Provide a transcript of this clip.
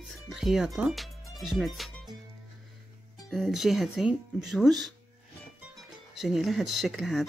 الخياطة، جمعت الجهتين بجوج، جاني على هذا الشكل هذا.